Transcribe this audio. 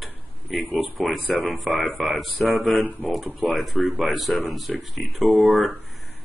Equals 0.7557, multiply through by 760 torr.